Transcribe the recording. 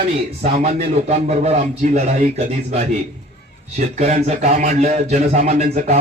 आणि सामान्य लोकांबरोबर आमची लढाई कधीच नाही. शेतकऱ्यांचं काम आणलं, जनसामान्यांचं काम.